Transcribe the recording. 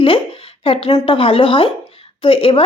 দিলে ফ্যাটানোটা ভালো হয়। তো এবার।